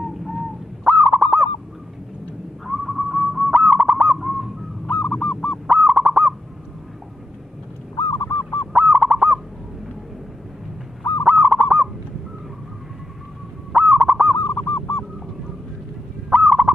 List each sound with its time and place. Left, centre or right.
0.0 s bird: centre
0.9 s fowl: right
2.6 s a sound: centre
3.4 s a sound: centre
3.9 s bird: right
4.2 s bird: centre
5.0 s goose: centre
5.7 s owl: right
8.3 s goose: left
8.7 s owl: right
11.2 s owl: right
13.7 s owl: right
14.3 s bird: left
16.3 s gobble: right